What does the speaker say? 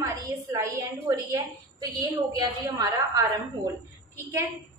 हमारी ये सिलाई एंड हो रही है। तो ये हो गया जी हमारा आर्म होल, ठीक है।